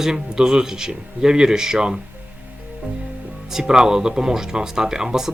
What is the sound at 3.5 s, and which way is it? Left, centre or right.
Speech, centre.